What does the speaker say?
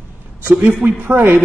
So if we pray